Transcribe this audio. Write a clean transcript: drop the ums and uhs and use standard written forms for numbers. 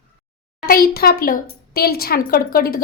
आता इथं आपलं तेल छान कडकडीत.